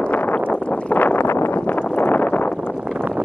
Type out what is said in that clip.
(no speech)